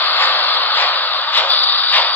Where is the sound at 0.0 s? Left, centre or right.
Left.